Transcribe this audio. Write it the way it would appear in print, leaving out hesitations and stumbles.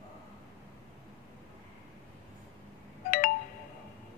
(no speech)